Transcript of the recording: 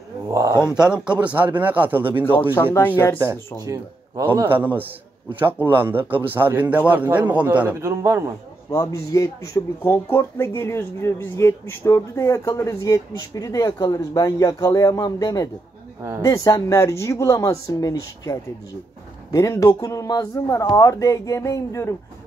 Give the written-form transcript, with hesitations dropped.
Vay. Komutanım Kıbrıs Harbi'ne katıldı 1974'te. Kalçandan yersin sonunda. Kim? Vallahi. Komutanımız uçak kullandı. Kıbrıs Harbi'nde vardın değil mi komutanım? Öyle bir durum var mı? Biz 74 bir Concorde'la geliyoruz gidiyoruz. Biz 74'ü de yakalarız, 71'i de yakalarız. Ben yakalayamam demedim. He. De sen merciyi bulamazsın beni şikayet edecek. Benim dokunulmazlığım var. Ağır DGM'yim diyorum.